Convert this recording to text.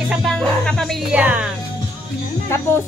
Isa pang kapamilya. Tapos.